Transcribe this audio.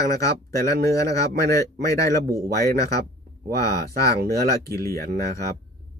นะครับ แต่ละเนื้อนะครับไม่ได้ระบุไว้นะครับ ว่าสร้างเนื้อละกี่เหรียญนะครับ